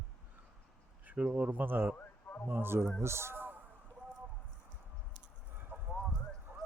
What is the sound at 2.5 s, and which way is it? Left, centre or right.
Speech, right.